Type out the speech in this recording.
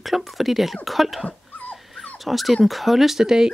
Klump, fordi det er lidt koldt her. Jeg tror også, det er den koldeste dag.